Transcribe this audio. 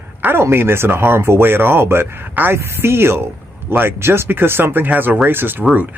I don't mean this in a harmful way at all, but I feel like just because something has a racist root